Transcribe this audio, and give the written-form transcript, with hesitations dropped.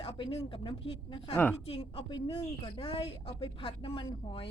เอาไปนึ่งกับน้ำพริกนะคะ ที่จริงเอาไปนึ่งก็ได้ เอาไปผัดน้ำมันหอย